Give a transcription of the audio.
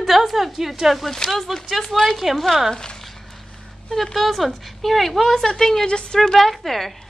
Does have cute chocolates. Those look just like him, huh? Look at those ones. Miray, what was that thing you just threw back there?